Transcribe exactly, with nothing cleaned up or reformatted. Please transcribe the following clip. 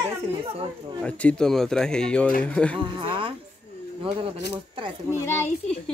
A Chito me lo traje yo, digo. Ajá. Nosotros nos venimos tres. Mira, ahí sí.